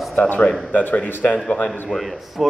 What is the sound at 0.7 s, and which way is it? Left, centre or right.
Speech, left.